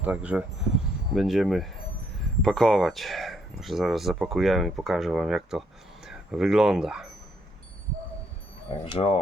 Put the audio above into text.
Także będziemy pakować. Może zaraz zapakujemy i pokażę wam, jak to wygląda. Także o.